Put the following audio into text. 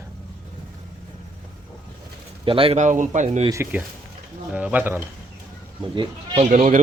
त्याला एकदा ऊन पाणी शिक्या बाजाराला, म्हणजे फंगल वगैरे.